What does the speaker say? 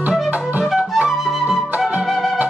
(no speech)